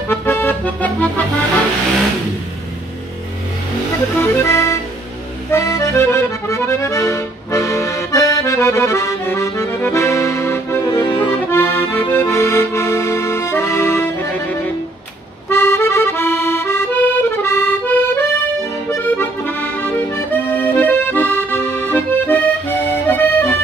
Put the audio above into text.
(no speech)